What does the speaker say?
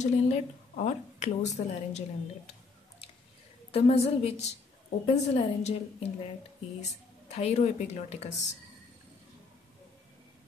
Inlet or close the laryngeal inlet. The muscle which opens the laryngeal inlet is thyroepiglotticus.